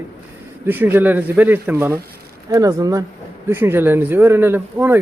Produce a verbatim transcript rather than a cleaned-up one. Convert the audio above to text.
Düşüncelerinizi belirtin bana. En azından düşüncelerinizi öğrenelim. Ona